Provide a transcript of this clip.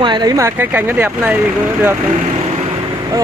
Ngoài đấy mà cái cảnh nó đẹp này thì cũng được.